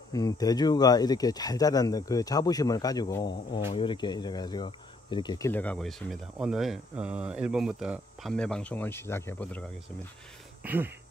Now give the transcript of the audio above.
대주가 이렇게 잘 자라는 그 자부심을 가지고 이렇게 이래가지고 이렇게 길러가고 있습니다. 오늘 1번부터 판매 방송을 시작해 보도록 하겠습니다.